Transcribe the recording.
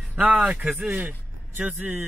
那可是就是。